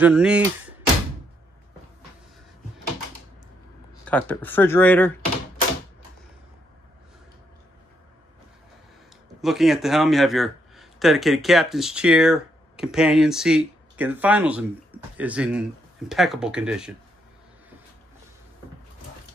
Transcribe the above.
Underneath, cockpit refrigerator. Looking at the helm, you have your dedicated captain's chair, companion seat. Again, the finals is in impeccable condition.